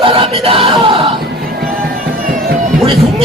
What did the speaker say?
바랍니다. 우리 국민.